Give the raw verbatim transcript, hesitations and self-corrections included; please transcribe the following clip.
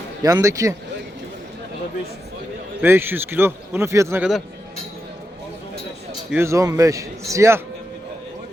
Yandaki beş yüz kilo. Bunun fiyatı ne kadar? yüz on beş. Siyah.